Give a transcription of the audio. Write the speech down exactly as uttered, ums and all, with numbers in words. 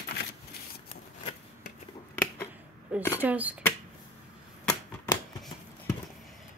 There's Tusk.